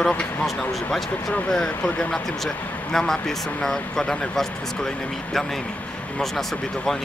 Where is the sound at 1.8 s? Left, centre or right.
Left.